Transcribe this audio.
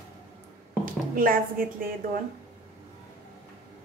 Glass घेतले दोन.